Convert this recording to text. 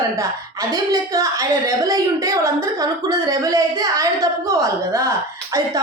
అంట. అదేం లెక్క, ఆయన రెబల్ అయ్యి ఉంటే వాళ్ళందరూ కనుక్కున్నది రెబల్ అయితే ఆయన తప్పుకోవాలి కదా. అది.